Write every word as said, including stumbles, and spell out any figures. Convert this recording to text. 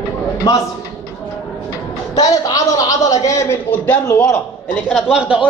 Muscle. تالت عضلة، عضلة جاية من قدام لورا، اللي كانت واخده.